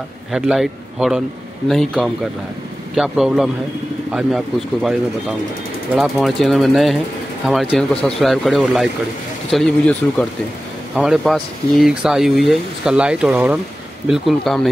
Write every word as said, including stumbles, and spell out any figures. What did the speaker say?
Headlight horn नहीं काम कर रहा है, क्या प्रॉब्लम है आज मैं आपको इसके बारे में बताऊंगा। अगर आप हमारे चैनल में नए हैं तो हमारे चैनल को सब्सक्राइब करें और लाइक करें। तो चलिए वीडियो शुरू करते हैं। हमारे पास ये रिक्शा आई हुई है, इसका लाइट और हॉर्न बिल्कुल काम नहीं।